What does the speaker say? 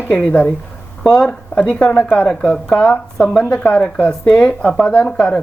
ಕೇಳಿದ್ದಾರೆ. ಪರ್ ಅಧಿಕರಣ ಕಾರಕ, ಕಾ ಸಂಬಂಧ ಕಾರಕ, ಸೆ ಅಪಾದಾನ ಕಾರಕ.